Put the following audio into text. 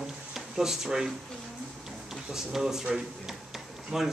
Plus 3, plus another 3, minus.